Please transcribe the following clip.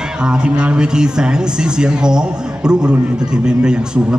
ทีมงานเวทีแสงสีเสียงของรุ่งอรุณเอนเตอร์เทนเมนต์ได้อย่างสูง